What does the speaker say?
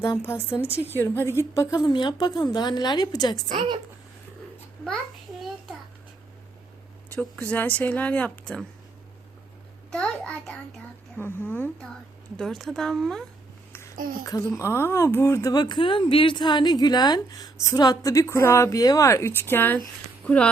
Adam pastanı çekiyorum. Hadi git bakalım, yap bakalım, daha neler yapacaksın. Anne bak ne yaptım. Çok güzel şeyler yaptın. Dört adam yaptım. Hı. Dört. Dört adam mı? Evet. Bakalım. Aa, burada bakın bir tane gülen suratlı bir kurabiye var. Üçgen.